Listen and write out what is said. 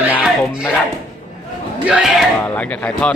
นาคมนะครับ หลังจากถ่ายทอด